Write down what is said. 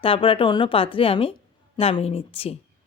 তারপর একটা অন্য পাত্রে আমি নামিয়ে নিচ্ছি।